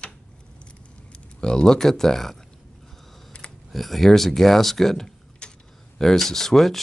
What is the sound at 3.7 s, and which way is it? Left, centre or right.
Speech, centre.